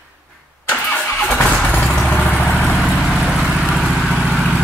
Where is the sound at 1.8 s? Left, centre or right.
Centre.